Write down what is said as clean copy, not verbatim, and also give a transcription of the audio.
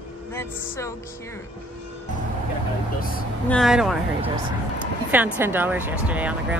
That's so cute. No, I don't want a Jarritos. I found $10 yesterday on the ground.